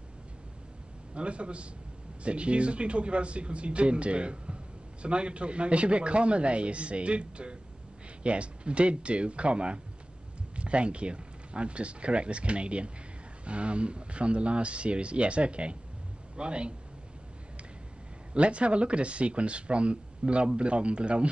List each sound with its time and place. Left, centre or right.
1.1 s speech: right
18.3 s speech: right